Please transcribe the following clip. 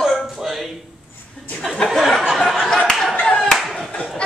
Wordplay.